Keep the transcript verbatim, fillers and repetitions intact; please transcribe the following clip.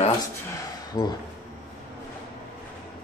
Last. Oh.